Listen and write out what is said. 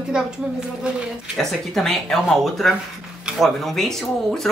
Que da última vez eu adorei essa. Essa aqui também é uma outra. Óbvio, não vence o.